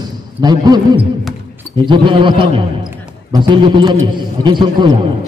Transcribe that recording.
19. Engineer Awasanya. Basilio to Yanis against Songkoya.